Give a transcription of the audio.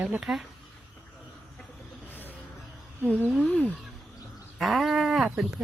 นะคะ เพื่อน